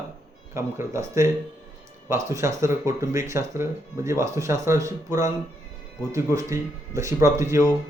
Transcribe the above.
काम करत असते. वास्तुशास्त्र, कौटुंबिक शास्त्र म्हणजे वास्तुशास्त्राविषयी पुराण, भौतिक गोष्टी, लक्ष्मीप्राप्तीचे योग.